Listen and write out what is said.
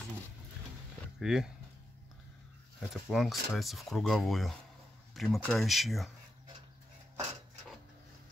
Так, и эта планка ставится в круговую, примыкающую.